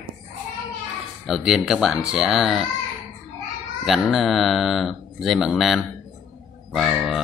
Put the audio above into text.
Đầu tiên các bạn sẽ gắn dây mạng LAN vào.